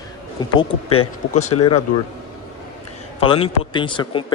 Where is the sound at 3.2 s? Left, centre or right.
Centre.